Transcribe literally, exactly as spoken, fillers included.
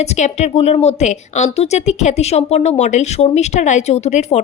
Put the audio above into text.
ক্যাপ্টারগুলোর মধ্যে আন্তর্জাতিক খ্যাতিসম্পন্ন মডেল শর্মিষ্ঠা রায়চৌধুরীর।